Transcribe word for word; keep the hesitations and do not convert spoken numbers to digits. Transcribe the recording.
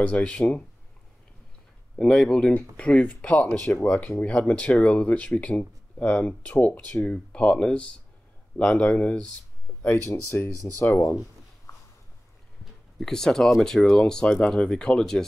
Enabled improved partnership working. We had material with which we can um, talk to partners, landowners, agencies, and so on. We could set our material alongside that of ecologists.